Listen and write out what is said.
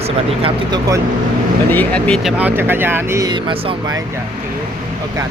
สวัสดีครับทุกๆคน วันนี้แอดมินจะเอาจักรยานที่มาซ่อมไว้จะถือโอกาส